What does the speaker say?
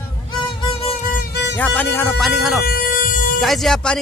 यहाँ पानी खान, पानी खान गाइज, यहाँ पानी।